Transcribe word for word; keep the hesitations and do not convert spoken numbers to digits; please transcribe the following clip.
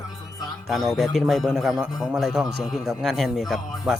การออกแบบพิณไม้เบิ้งนะครับเนาะของมาลัยทองเสียงพิณครับงาน handmade ครับวา